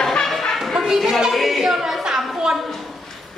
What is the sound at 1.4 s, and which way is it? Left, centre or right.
Music, centre.